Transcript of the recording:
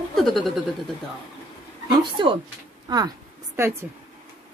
Да-да-да-да-да-да-да. Ну все. А, кстати.